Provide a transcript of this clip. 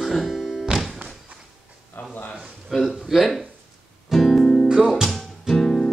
I'm live. Good? Cool.